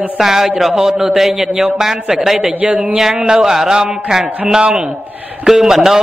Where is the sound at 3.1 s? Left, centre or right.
Centre.